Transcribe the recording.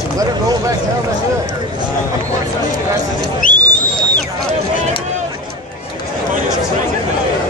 Let it roll back down the hill.